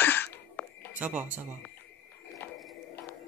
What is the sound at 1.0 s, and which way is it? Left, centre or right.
Speech, right.